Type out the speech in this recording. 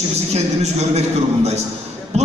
İşimizi kendimiz görmek durumundayız.